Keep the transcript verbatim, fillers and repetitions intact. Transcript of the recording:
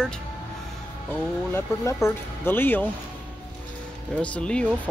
Oh, leopard, leopard, the Leo. There's the Leo from.